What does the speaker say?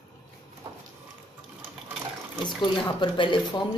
इसको यहाँ पर पहले फर्म।